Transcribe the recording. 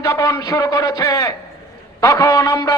যাপন শুরু করেছে, তখন আমরা।